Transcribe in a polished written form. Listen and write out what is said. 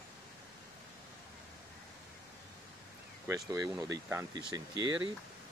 Questo è uno dei tanti sentieri.